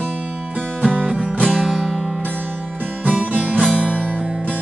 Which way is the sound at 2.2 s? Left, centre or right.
Right.